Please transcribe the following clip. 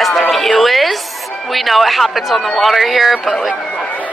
View is. We know it happens on the water here, but like.